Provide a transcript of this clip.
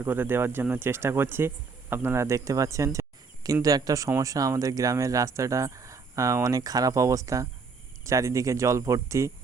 করে দেওয়ার জন্য চেষ্টা করছি, আপনারা দেখতে পাচ্ছেন। কিন্তু একটা সমস্যা, আমাদের গ্রামের রাস্তাটা অনেক খারাপ অবস্থা, চারিদিকে জল ভর্তি।